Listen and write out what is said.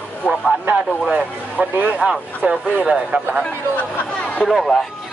อวบอันน่าดูเลย คนนี้อ้าวเซลฟี่เลยครับนะฮะ ที่โลกเหรอ?